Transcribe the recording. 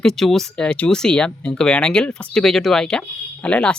Choose ചെയ്യാം. നിങ്ങൾക്ക് വേണമെങ്കിൽ ഫസ്റ്റ് പേജ് തൊട്ട് വായിക്കാം, അല്ലെങ്കിൽ ലാസ്റ്റ്.